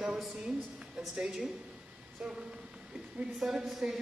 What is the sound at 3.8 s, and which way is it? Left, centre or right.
Speech, centre.